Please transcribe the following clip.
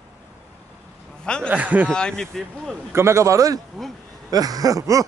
Vamos, a MT pula. Como é que é o barulho?